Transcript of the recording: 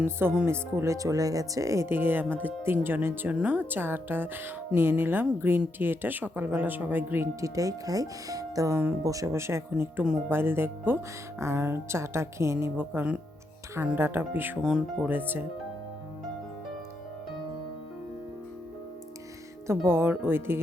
সোহম স্কুলে চলে গেছে। এদিকে আমাদের তিনজনের জন্য চাটা নিয়ে নিলাম, গ্রিন টি। এটা সকালবেলা সবাই গ্রিন টিটাই খায়। তো বসে বসে এখন একটু মোবাইল দেখব আর চাটা খেয়ে নিব, কারণ ঠান্ডাটা ভীষণ পড়েছে। তো বর ওইদিকে।